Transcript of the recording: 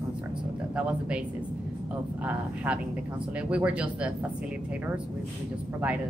Concerned. So that was the basis of having the consulate. We were just the facilitators. We just provided.